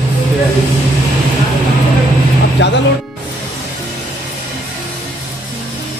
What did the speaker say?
अब ज़्यादा लोड।